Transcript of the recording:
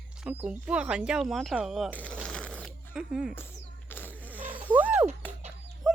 Kuv npuaj qhov ncauj mob dhau.